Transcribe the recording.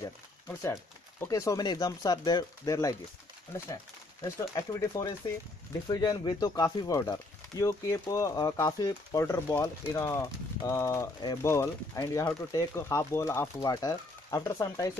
Understand? Okay, so many examples are there like this. Understand? Next, activity 4 is the diffusion with coffee powder. You keep a coffee powder ball in a bowl and you have to take a half bowl of water. After some time,